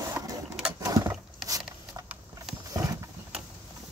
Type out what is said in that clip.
(no speech)